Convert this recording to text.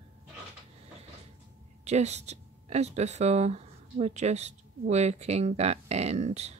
Just as before, we're just working that end.